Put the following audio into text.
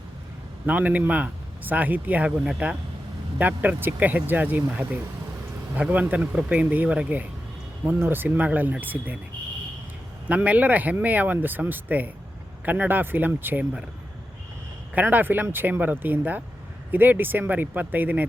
ನಾನು ನಿಮ್ಮ ಸಾಹಿತಿ ಹಾಗೂ ನಟ ಡಾಕ್ಟರ್ ಚಿಕ್ಕ ಹೆಜ್ಜಾಜಿ ಮಹದೇವ್. ಭಗವಂತನ ಕೃಪೆಯಿಂದ ಈವರೆಗೆ 300 ಸಿನಿಮಾಗಳಲ್ಲಿ ನಟಿಸಿದ್ದೇನೆ. ನಮ್ಮೆಲ್ಲರ ಹೆಮ್ಮೆಯ ಒಂದು ಸಂಸ್ಥೆ Kannada film chamber. Kannada film chamber ವತಿಯಿಂದ ಇದೇ ಡಿಸೆಂಬರ್ 25ನೇ.